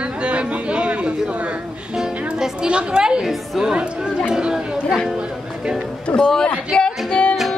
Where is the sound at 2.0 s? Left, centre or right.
Centre.